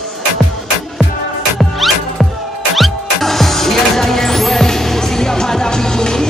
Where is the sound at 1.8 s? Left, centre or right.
Centre.